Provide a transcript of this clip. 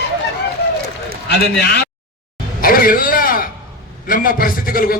ಅದನ್ನ ಯಾರು ಅವ್ರಿಗೆಲ್ಲ ನಮ್ಮ ಪರಿಸ್ಥಿತಿಗಳು.